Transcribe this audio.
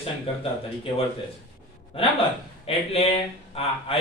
કરતા તરીકે વર્તે છે, બરાબર? એટલે આ.